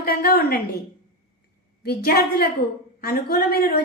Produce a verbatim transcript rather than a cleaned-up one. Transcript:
ఉండండి. విద్యార్థులకు అనుకూలమైన రోజు.